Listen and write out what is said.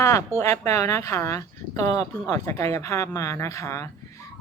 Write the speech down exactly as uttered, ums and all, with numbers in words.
ปูแอปเบลนะคะ ก็เพิ่งออกจากกายภาพมานะคะ